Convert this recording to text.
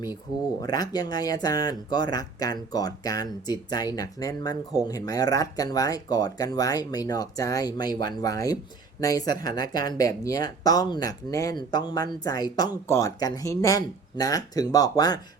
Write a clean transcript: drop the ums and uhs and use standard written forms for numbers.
มีคู่รักยังไงอาจารย์ก็รักกันกอดกันจิตใจหนักแน่นมั่นคงเห็นไหมรัดกันไว้กอดกันไว้ไม่นอกใจไม่หวั่นไหวในสถานการณ์แบบนี้ต้องหนักแน่นต้องมั่นใจต้องกอดกันให้แน่นนะถึงบอกว่า